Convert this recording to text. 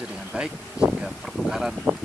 Dengan baik sehingga pertukaran.